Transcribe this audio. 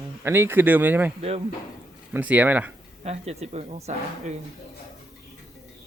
อันนี้คือเดิมเลยใช่ไหม เดิม มันเสียไหมล่ะ นะ70 องศาเออ